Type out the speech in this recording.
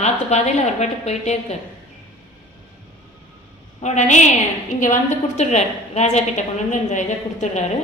ஆற்று பாதையில் அவர் பாட்டுக்கு போயிட்டே இருக்கார். உடனே இங்கே வந்து கொடுத்துட்றாரு, ராஜா கிட்ட கொண்டு வந்து இந்த இதை கொடுத்துட்றாரு.